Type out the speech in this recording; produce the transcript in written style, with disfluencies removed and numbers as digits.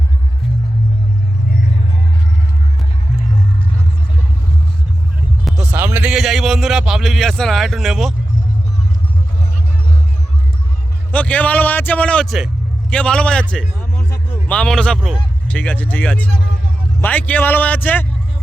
তো সামনের দিকে যাই বন্ধুরা, পাবলিক রিয়াকশন আর একটু নেবো। তো কে ভালো বাজাচ্ছে মনে হচ্ছে? কে ভালো বাজাচ্ছে? মা মনসা প্রো। ঠিক আছে, ঠিক আছে। ভাই কে ভালো বাজাচ্ছে?